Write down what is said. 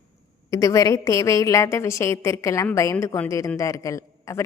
இதுவரை தேவையில்லாத விஷயத்திற்கெல்லாம் பயந்து கொண்டிருந்தார்கள்.